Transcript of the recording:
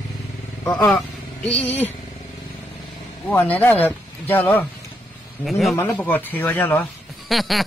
ဝဲန့ၣ်ဒၣ်ယလီၤ, မ့ၢ်မၤလၢပကီၢ်ထံးဝဲယလီၤ.